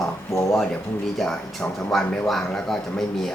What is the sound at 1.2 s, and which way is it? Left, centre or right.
Speech, centre.